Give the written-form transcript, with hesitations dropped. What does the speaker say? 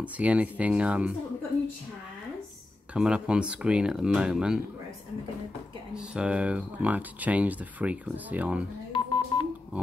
See anything We've got new chairs. Coming up on screen at the moment, so I might have to change the frequency on.